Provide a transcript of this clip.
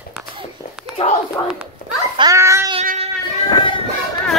Charles, run! Ah!